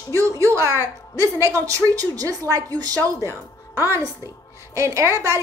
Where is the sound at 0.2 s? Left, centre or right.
Right.